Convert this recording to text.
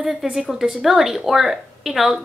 With a physical disability, or, you know,